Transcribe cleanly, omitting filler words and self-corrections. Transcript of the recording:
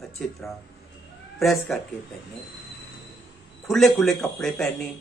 अच्छी तरह प्रेस करके पहने, खुले खुले कपड़े पहने।